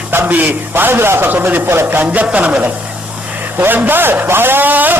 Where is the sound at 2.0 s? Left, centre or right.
Right.